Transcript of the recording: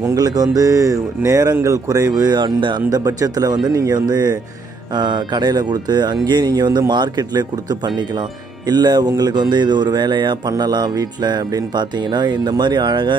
உங்களுக்கு வந்து நேரங்கள் குறைவு, அந்த பட்சத்தில் வந்து நீங்கள் வந்து கடையில் கொடுத்து அங்கேயே நீங்கள் வந்து மார்க்கெட்லேயே கொடுத்து பண்ணிக்கலாம். இல்லை உங்களுக்கு வந்து இது ஒரு வேலையாக பண்ணலாம் வீட்டில் அப்படின்னு பார்த்தீங்கன்னா இந்த மாதிரி அழகாக.